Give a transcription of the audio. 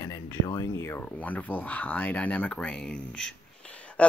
And enjoying your wonderful high dynamic range.